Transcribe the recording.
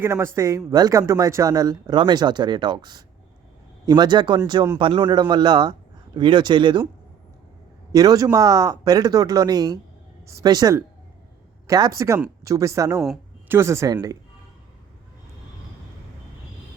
నమస్తే, welcome to my channel Ramesh Acharya talks. ఈ మధ్య కొంచెం పనులు ఉండడం వల్ల వీడియో చేయలేదు. ఈరోజు మా పెరటి తోటలోని స్పెషల్ క్యాప్సికమ్ చూపిస్తాను, చూసేసేయండి.